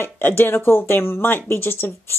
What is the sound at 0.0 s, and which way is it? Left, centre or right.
A woman's voice, left.